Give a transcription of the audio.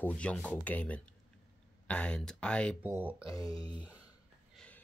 Called Yonko Gaming, and I bought a.